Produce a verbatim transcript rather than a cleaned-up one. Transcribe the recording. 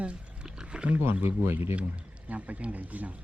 มันบ่อนบ่วยๆอยู่เด้บ่ ยังไปจังไดพี่น้อง